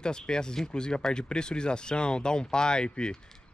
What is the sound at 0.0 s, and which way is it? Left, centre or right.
Speech, centre.